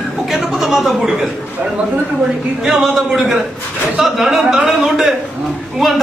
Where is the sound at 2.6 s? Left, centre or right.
Centre.